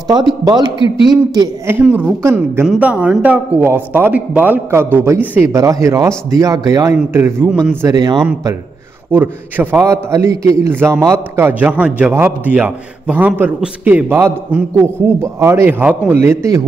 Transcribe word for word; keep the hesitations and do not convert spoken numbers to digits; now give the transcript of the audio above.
आफ्ताब इकबाल की टीम के अहम रुकन गंदा आंडा को आफ्ताब इकबाल का दुबई से बराह रास्त दिया गया इंटरव्यू मंजर आम पर और शफाअत अली के इल्ज़ामात का जहां जवाब दिया, वहां पर उसके बाद उनको खूब आड़े हाथों लेते हुए।